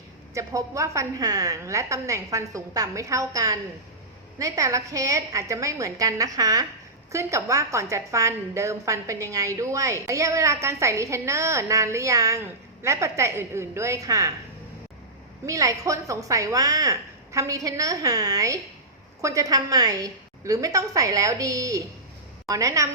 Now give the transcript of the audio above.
จะพบว่าฟันห่างและตำแหน่งฟันสูงต่ำไม่เท่ากัน ในแต่ละเคสอาจจะไม่เหมือนกันนะคะ ขึ้นกับว่าก่อนจัดฟันเดิมฟันเป็นยังไงด้วย ระยะเวลาการใส่รีเทนเนอร์นานหรือยัง และปัจจัยอื่นๆด้วยค่ะ มีหลายคนสงสัยว่าทำรีเทนเนอร์หาย ควรจะทำใหม่ หรือไม่ต้องใส่แล้วดีขอแนะนำ